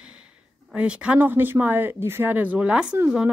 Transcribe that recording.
Ich kann noch nicht mal die Pferde so lassen, sondern